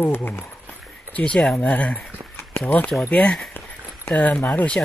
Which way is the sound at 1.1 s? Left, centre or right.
Centre.